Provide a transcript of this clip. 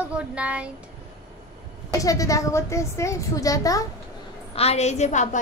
Good night. এর সাথে দেখা করতে এসছে সুজাতা আর এই যে পাপা।